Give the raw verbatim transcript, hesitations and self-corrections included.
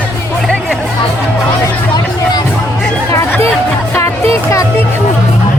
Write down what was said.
Kartik Kartik Kartik.